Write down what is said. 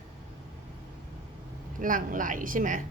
หลั่งไหลใช่ไหม